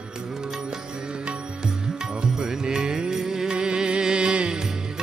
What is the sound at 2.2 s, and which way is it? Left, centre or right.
Music, right.